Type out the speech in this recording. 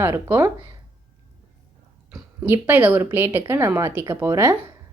இருக்கும். இப்போ இதை ஒரு பிளேட்டுக்கு நான் மாற்றிக்க போகிறேன்.